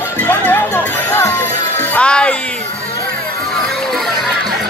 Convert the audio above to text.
¡Vamos, vamos! ¡Ay!